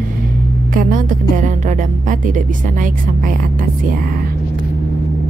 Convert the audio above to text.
Karena untuk kendaraan roda 4 tidak bisa naik sampai atas ya.